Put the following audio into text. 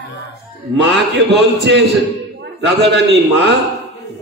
মাকে বলছে রাধারানী, মা।